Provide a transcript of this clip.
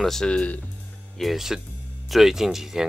的是，也是最近几天。